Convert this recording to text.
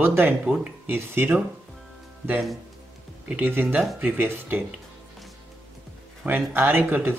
Both the input is 0, then it is in the previous state. When R equal to